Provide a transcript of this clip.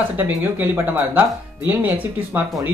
Setup எங்கேயோ கேள்விப்பட்ட மாதிரி இருந்தா Realme X50 smart phone.